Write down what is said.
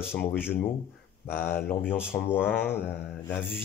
Sans mauvais jeu de mots, bah, l'ambiance en moins, la vie.